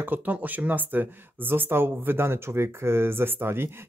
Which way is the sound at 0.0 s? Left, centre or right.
Right.